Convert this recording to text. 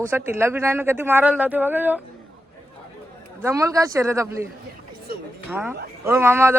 पावसात टिल्ला बी नाही ना, कधी मारायला जाते बघा ह्यो. जमल का शर्यत आपली? हा ओ मामा.